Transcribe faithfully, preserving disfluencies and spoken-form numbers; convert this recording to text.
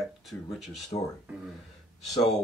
To Richard's story. Mm. So.